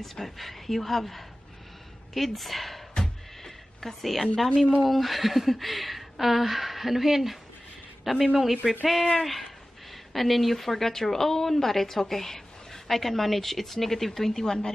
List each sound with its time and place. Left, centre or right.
0.0 s speech: centre
3.0 s music: centre
4.8 s speech: centre
14.3 s speech: left